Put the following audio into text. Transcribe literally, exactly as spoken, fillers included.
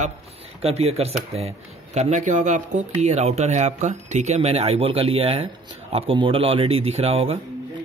आप कॉन्फ़िगर कर सकते हैं। करना क्या होगा आपको कि ये राउटर है आपका, ठीक है, मैंने आईबॉल का लिया है, आपको मॉडल ऑलरेडी दिख रहा होगा।